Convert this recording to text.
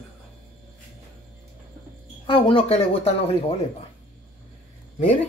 A uno que le gustan los frijoles, va. Mire.